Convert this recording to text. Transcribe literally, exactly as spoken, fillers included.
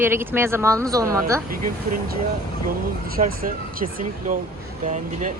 Yere gitmeye zamanımız olmadı. Ee, bir gün fırıncıya yolunuz düşerse kesinlikle o beğendili.